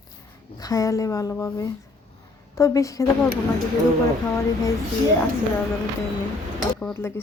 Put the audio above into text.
খায়ালে ভালোভাবে। তো বেশি খেতে পারবো না, যেহেতু দুপুরে খাবারই খাইছি আসলে আজানের টাইমে হালকা পাতলা কিছু।